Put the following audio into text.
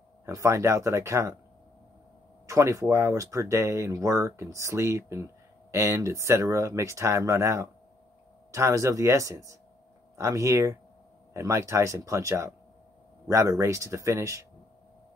And find out that I can't. 24 hours per day and work and sleep and end, etc. makes time run out. Time is of the essence. I'm here, and Mike Tyson punch out. Rabbit race to the finish.